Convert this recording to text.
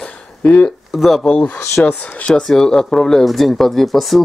И да, сейчас я отправляю в день по две посылки.